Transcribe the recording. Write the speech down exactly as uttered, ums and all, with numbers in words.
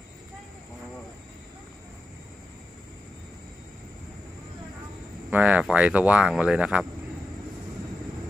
แม่ไฟสว่างมาเลยนะครับ